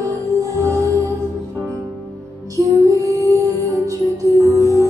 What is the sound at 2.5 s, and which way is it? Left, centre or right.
Music, right.